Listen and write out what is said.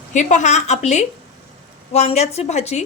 ही पहा आपली वांग्याची भाजी.